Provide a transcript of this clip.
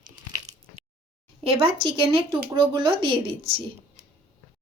এবার চিকেনের টুকরোগুলো দিয়ে দিচ্ছি।